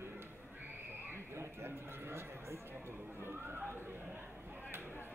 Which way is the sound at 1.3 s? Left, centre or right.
Right.